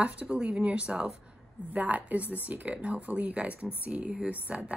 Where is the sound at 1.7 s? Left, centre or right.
Right.